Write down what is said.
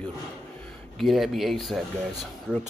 Beautiful. Get at me ASAP, guys. Real.